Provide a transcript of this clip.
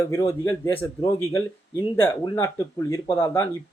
விரோதிகள், தேச துரோகிகள் இந்த உள்நாட்டுக்குள் இருப்பதால் தான்.